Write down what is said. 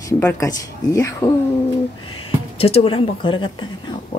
신발까지. 야호. 저쪽으로 한번 걸어갔다가 나오고.